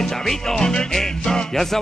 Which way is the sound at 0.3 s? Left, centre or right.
Centre.